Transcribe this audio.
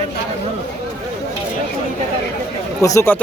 কচু কত?